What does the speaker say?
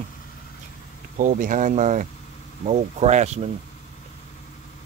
To pull behind my old Craftsman.